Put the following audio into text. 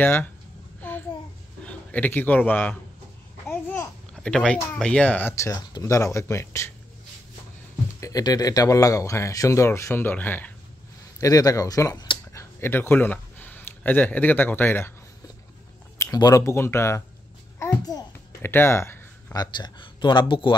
এটা কি করবা? এটা ভাইয়া, আচ্ছা তুমি দাঁড়াও এক মিনিট। এটা এটা আবার লাগাও। হ্যাঁ সুন্দর সুন্দর। হ্যাঁ এদিকে তাকাও, শোনো, এটা খুলো না, এই যে এদিকে তাকাও। তাইরা বড় আব্বু কোনটা? এটা। আচ্ছা তোমার আব্বু কো?